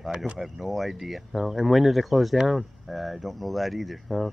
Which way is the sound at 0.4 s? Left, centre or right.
Centre.